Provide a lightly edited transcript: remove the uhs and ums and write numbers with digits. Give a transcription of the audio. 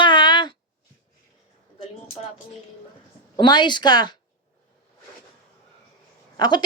Ha? Galing mo pala pumili, ma. Umayos ka. Ako.